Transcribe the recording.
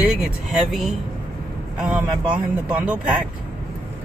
Big, it's heavy. I bought him the bundle pack.